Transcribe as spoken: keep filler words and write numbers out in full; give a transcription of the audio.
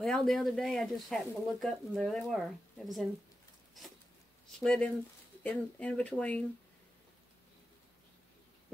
Well, the other day I just happened to look up and there they were. It was in, slid in, in, in between.